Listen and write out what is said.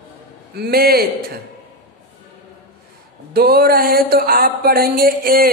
Meth. दो रहे तो आप पढ़ेंगे।